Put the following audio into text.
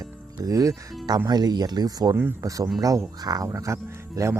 หรือตำให้ละเอียดหรือฝนผสมเหล้าขาวนะครับ แล้วมา